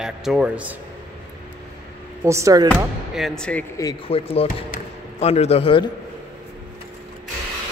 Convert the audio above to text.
Back doors. We'll start it up and take a quick look under the hood.